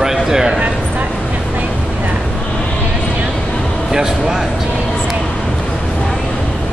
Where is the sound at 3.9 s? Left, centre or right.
Centre.